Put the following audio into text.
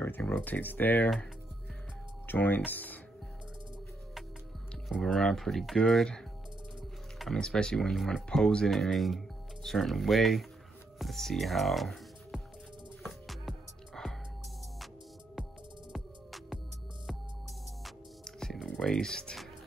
Everything rotates there. Joints move around pretty good. I mean, especially when you want to pose it in a certain way. Let's see how. See the waist.